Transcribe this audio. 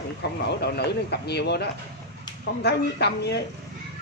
Cũng không nổi, đội nữ nên tập nhiều vô đó. Không thấy quyết tâm như vậy.